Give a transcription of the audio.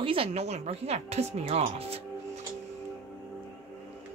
He's annoying, bro. He's gonna piss me off.